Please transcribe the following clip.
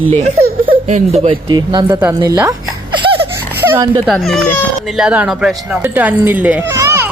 ഇല്ലേ? എന്തു പറ്റി? നന്ദ തന്നില്ല, നന്ദ തന്നില്ലേ? തന്നില്ല, അതാണോ പ്രശ്നം? തന്നില്ലേ?